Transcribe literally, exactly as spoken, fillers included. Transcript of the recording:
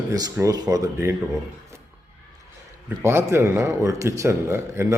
Is close for the டேன்ட்டு வரும். இப்படி பார்த்தீங்கன்னா ஒரு கிச்சனில் என்ன.